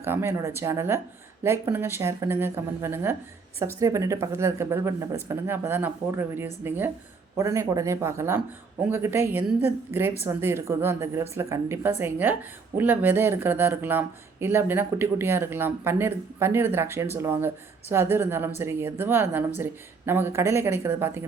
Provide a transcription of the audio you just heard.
மறக்காமல் என்னோடய சேனலை லைக் பண்ணுங்கள், ஷேர் பண்ணுங்கள், கமெண்ட் பண்ணுங்கள். சப்ஸ்கிரைப் பண்ணிவிட்டு பக்கத்தில் இருக்க பெல் பட்டனை ப்ரெஸ் பண்ணுங்கள். அப்போ தான் நான் போடுற வீடியோஸ் நீங்கள் உடனே உடனே பார்க்கலாம். உங்கள்கிட்ட எந்த கிரேப்ஸ் வந்து இருக்குதோ அந்த கிரேப்ஸில் கண்டிப்பாக செய்யுங்க. உள்ளே விதை இருக்கிறதா இருக்கலாம், இல்லை அப்படின்னா குட்டி குட்டியாக இருக்கலாம். பன்னீர் திராட்சைன்னு சொல்லுவாங்க. ஸோ அது இருந்தாலும் சரி, எதுவாக இருந்தாலும் சரி, நமக்கு கடையில் கிடைக்கிறது பார்த்திங்கன்னா.